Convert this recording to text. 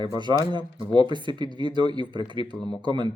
Бажання в описі під відео і в прикріпленому коментарі.